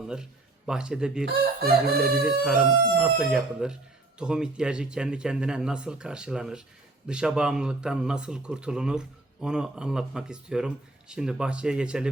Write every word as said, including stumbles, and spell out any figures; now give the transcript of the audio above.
Bahçede bir sürdürülebilir tarım nasıl yapılır? Tohum ihtiyacı kendi kendine nasıl karşılanır? Dışa bağımlılıktan nasıl kurtulunur? Onu anlatmak istiyorum. Şimdi bahçeye geçelim.